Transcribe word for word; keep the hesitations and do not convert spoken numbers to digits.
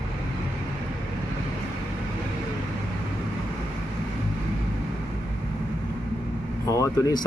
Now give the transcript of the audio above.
อ๋อ ตัวนี้